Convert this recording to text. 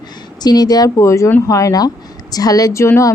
চিনি দেওয়ার প্রয়োজন হয় না। ঝালের জন্য।